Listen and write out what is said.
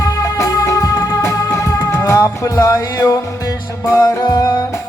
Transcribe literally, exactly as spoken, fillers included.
आपला ओम देश भारत.